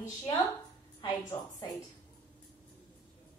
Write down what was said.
Magnesium hydroxide.